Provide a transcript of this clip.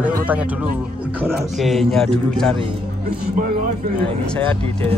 Urutannya dulu, G-nya dulu cari. Nah, ini saya di